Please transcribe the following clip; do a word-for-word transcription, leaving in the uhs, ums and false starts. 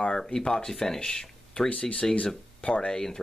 Our epoxy finish, three C C's of part A and three.